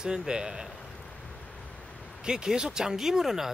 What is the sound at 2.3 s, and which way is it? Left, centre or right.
Speech, centre.